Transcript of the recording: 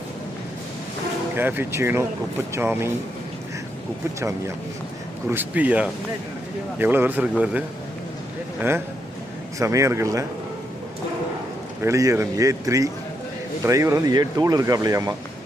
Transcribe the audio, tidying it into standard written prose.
கேஃபிச்சீனோ குப்புச்சாமி, குப்புச்சாமியா கிறிஸ்பியா எவ்வளோ வருஷம் இருக்கு வருது. ஆ, செமையாக இருக்குல்ல. வெளியேறும் A3, driver வந்து A2ல் இருக்காப்லையாமா.